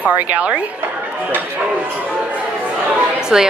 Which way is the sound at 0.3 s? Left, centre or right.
Right.